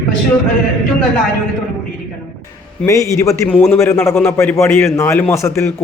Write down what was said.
പശു ഏറ്റവും നല്ല ആരോഗ്യത്തോടു കൂടിയിരിക്കണം. മെയ് 23 വരെ നടക്കുന്ന പരിപാടിയിൽ 4 മാസത്തിൽ.